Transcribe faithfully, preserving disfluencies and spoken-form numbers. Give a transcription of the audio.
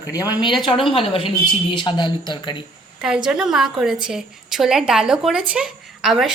আমার মেয়েরা চরম ভালোবাসে লুচি দিয়ে সাদা আলুর তরকারি। তার জন্য মা করেছে, ছোলার ডালও করেছে আবার।